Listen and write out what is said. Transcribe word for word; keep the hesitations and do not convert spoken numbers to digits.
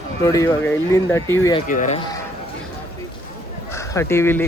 ನೋಡಿ, ಇವಾಗ ಇಲ್ಲಿಂದ ಟಿ ವಿ ಹಾಕಿದ್ದಾರೆ. ಆ ಟಿ ವಿಲಿ.